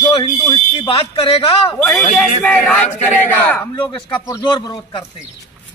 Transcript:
जो हिंदू हित की बात करेगा वही देश में राज करेगा। हम लोग इसका पुरजोर विरोध करते हैं।